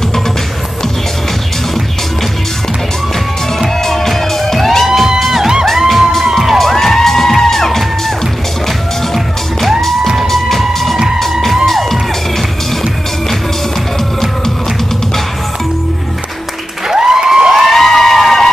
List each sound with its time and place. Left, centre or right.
3.8 s music: centre
4.8 s music: centre
6.2 s crowd: centre
6.6 s music: centre
9.8 s music: centre
11.6 s music: centre
16.9 s a sound: centre
17.6 s a sound: centre